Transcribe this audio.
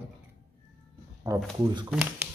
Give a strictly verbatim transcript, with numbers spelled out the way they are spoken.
आपको इसको।